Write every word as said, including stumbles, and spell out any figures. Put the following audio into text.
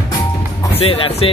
That's it, that's it.